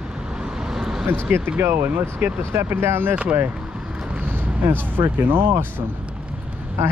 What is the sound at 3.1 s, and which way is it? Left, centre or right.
Speech, right.